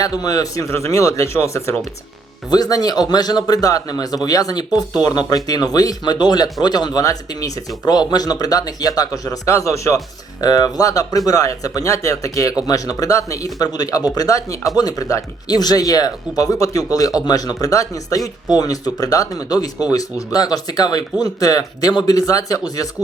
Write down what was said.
Я думаю, всім зрозуміло, для чого все це робиться. Визнані обмежено придатними зобов'язані повторно пройти новий медогляд протягом 12 місяців. Про обмежено придатних я також розказував, що влада прибирає це поняття, таке як обмежено придатний, і тепер будуть або придатні, або непридатні. І вже є купа випадків, коли обмежено придатні стають повністю придатними до військової служби. Також цікавий пункт: демобілізація у зв'язку.